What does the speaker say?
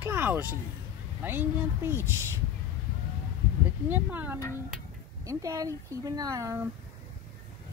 Klausy, laying at the beach, looking at Mommy and Daddy, keeping an eye on him.